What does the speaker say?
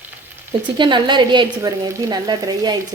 இப்போ சிக்கன் நல்லா ரெடி ஆயிடுச்சு பாருங்கள், எப்படி நல்லா ட்ரை ஆயிடுச்சு.